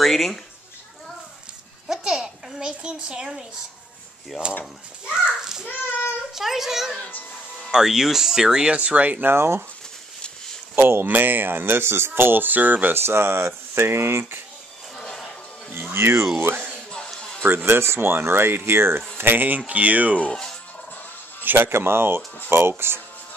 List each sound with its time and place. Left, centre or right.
0.0 s a child's voice: centre
1.9 s a child's voice: centre
5.0 s a child's voice: centre
8.7 s a child's voice: right
9.2 s speech: right
10.8 s speech: right
11.1 s speech: right
12.9 s speech: right
15.0 s a sound: centre
15.7 s speech: right
17.6 s speech: right
19.1 s speech: right
21.5 s speech: right